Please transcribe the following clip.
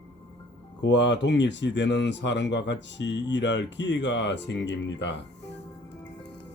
그와 동일시되는 사람과 같이 일할 기회가 생깁니다.